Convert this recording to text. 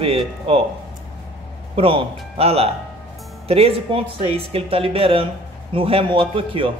Ver, ó. Pronto, olha lá. 13.6 que ele tá liberando no remoto aqui, ó.